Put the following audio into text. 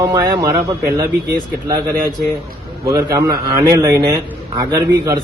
આવ્યા. મારા પર પહેલા બી કેસ કેટલા કર્યા છે વગર કામના, આને લઈને આગળ બી કરશે.